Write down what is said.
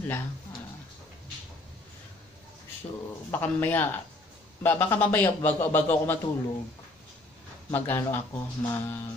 Lang. So, baka mamaya bago ako matulog, magano ako,